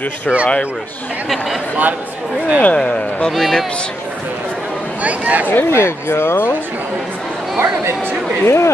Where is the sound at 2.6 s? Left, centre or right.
Left.